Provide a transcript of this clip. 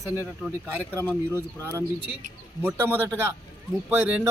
అనేటటువంటి కార్యక్రమం ఈరోజు ప్రారంభించి మొట్టమొదటగా 32వ.